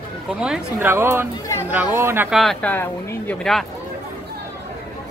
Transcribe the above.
¿Cómo es? Un dragón, acá está un indio, mirá.